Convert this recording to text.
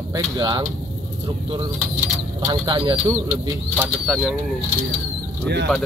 Pegang struktur rangkanya tuh lebih padatan yang ini. Lebih padat.